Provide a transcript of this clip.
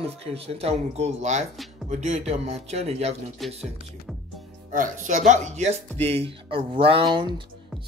Notification center when we go live or do it on my channel, you have notification sent you. Alright, so about yesterday around